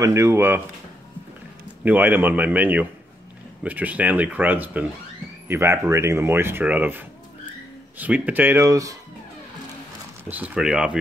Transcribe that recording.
A new item on my menu. Mr. Stanley Crud's been evaporating the moisture out of sweet potatoes. This is pretty obvious.